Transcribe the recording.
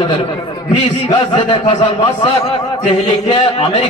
Biz Gazze'de kazanmazsak tehlike Amerika.